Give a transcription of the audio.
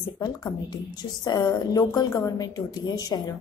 Committee, जो local government होती है शहरों।